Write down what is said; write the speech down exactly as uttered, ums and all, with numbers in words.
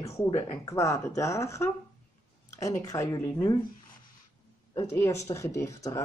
Goede en kwade dagen. En ik ga jullie nu het eerste gedicht eruit.